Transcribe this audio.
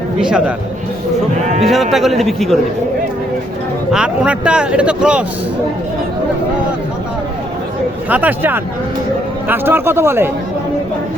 20,000। 20,000 টাকা হলে এটা বিক্রি করে দেবে। আর ওনারটা, এটা তো ক্রস, 27 চান। কাস্টমার কত বলে?